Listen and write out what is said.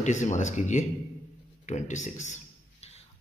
से माइनस कीजिए 26।